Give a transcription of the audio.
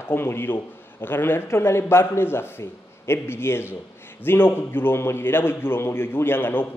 Omuliro Katonda yatutonda ne baatule zaffe ebbiri ezo zirina okujjula omuliro, era bwejjula omuliro giwulira nga.